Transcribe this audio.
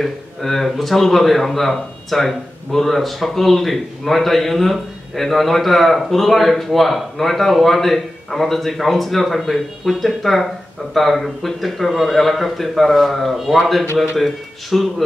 গোছালোভাবে আমরা চাই বরুড়ার সকলটি 9টা ইউনিয়ন, 9টা পুরো ওয়ার্ড, 9টা ওয়ার্ডে আমাদের যে কাউন্সিলর থাকবে প্রত্যেকটা তার এলাকাতে তার ওয়ার্ডে গুলোতে।